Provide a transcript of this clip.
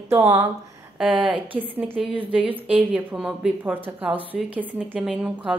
Doğal, kesinlikle %100 ev yapımı bir portakal suyu. Kesinlikle memnun.